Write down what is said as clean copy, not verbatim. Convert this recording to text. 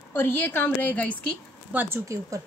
और ये काम रहेगा इसकी बाजू के ऊपर।